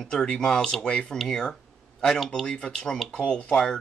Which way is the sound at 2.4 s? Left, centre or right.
Left.